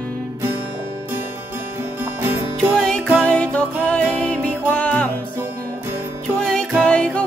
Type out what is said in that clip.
ช่วยใครต่อใครมีความสุข ช่วยใครเขา